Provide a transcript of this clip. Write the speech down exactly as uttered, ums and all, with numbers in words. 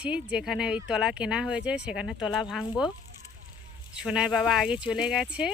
যেখানে ওই তলা কেনা হয়েছে সেখানে তলা ভাঙবো। সোনার বাবা আগে চলে গেছে।